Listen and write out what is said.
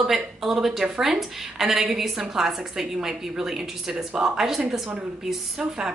A little bit different, and then I give you some classics that you might be really interested as well. I just think this one would be so fabulous.